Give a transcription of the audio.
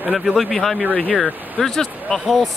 And if you look behind me right here, there's just a whole